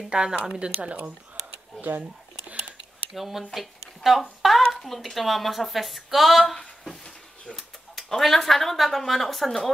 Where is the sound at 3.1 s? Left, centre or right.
Centre.